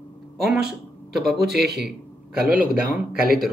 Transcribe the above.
Όμως το παπούτσι έχει καλό lockdown, καλύτερο.